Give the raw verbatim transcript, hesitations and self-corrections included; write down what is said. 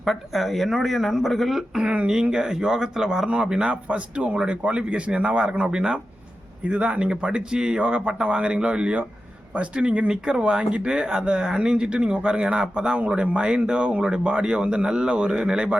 But என்னுடைய நண்பர்கள், நீங்கள் யோகத்தில் வரணும் அப்படின்னா ஃபஸ்ட்டு உங்களுடைய குவாலிஃபிகேஷன் என்னவாக இருக்கணும் அப்படின்னா இதுதான். நீங்கள் படித்து யோகா பட்டம் வாங்குறீங்களோ இல்லையோ, ஃபஸ்ட்டு நீங்கள் நிக்கர் வாங்கிட்டு அதை அணிஞ்சிட்டு நீங்கள் உட்காருங்க. ஏன்னா அப்போ தான் உங்களுடைய மைண்டோ உங்களுடைய பாடியோ வந்து நல்ல ஒரு நிலைப்பாடு.